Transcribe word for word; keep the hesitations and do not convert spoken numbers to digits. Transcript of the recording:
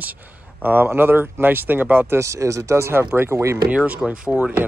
Um, another nice thing about this is it does have breakaway mirrors going forward and